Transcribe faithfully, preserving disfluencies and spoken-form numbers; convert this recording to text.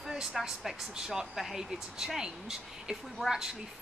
First aspects of shark behavior to change if we were actually